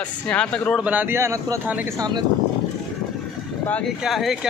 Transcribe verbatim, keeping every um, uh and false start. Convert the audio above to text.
बस यहाँ तक रोड बना दिया अनंतपुरा थाने के सामने। आगे क्या है क्या।